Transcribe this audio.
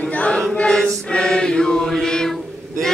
Cântăm despre Iuliu.